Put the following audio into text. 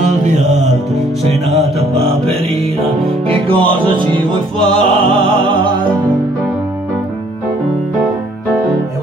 Alti, alti, sei nata paperina, che cosa ci vuoi fare?